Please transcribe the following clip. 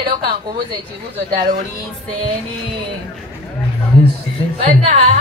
Leero kankubuuza ekibuuzo, ddala oli nseeni? Banna.